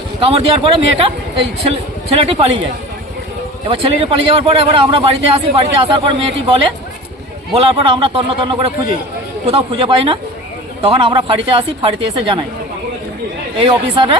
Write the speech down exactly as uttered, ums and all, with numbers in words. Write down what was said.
কামড় দেওয়ার পরে মেয়েটা এই ছেলে ছেলেটি পালিয়ে যায়। এবার ছেলেটি পালিয়ে যাওয়ার পরে এবার আমরা বাড়িতে আসি। বাড়িতে আসার পর মেয়েটি বলে, বলার পর আমরা তন্ন তন্ন করে খুঁজি, কোথাও খুঁজে পাই না। তখন আমরা ফাঁড়িতে আসি, ফাঁড়িতে এসে জানাই এই অফিসাররা।